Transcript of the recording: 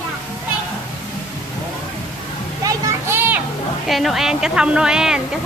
Cây Noel. Cây Noel, cây thông Noel, cây.